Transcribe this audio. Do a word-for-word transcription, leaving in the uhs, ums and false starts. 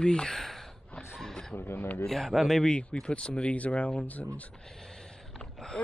Maybe. Put it in there, dude. Yeah, uh, maybe we put some of these around and.